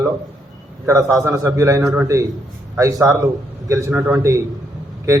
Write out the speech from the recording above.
ఇక్కడ శాసనసభ్యులైనటువంటి 5 సార్లు గెలిచినటువంటి కె.